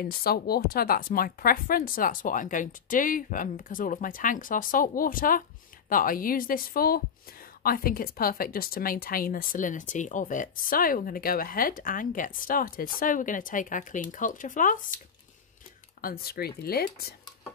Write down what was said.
In salt water. That's my preference, so that's what I'm going to do, because all of my tanks are salt water that I use this for. I think it's perfect just to maintain the salinity of it. So I'm going to go ahead and get started. So we're going to take our clean culture flask, unscrew the lid.